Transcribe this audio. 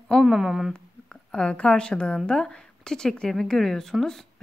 Olmamamın karşılığında çiçeklerimi görüyorsunuz.